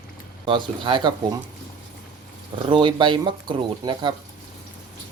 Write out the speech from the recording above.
ตอนสุดท้ายครับผม โรยใบมะกรูดนะครับ